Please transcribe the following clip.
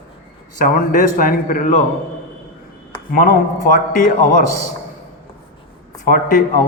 7 days training పీరియడ్లో మనం 40 hours.